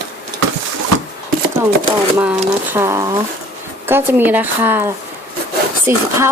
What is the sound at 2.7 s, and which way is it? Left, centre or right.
Speech, centre.